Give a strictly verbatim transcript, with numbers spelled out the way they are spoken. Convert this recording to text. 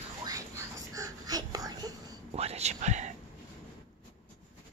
What else I put it? What did you put in it?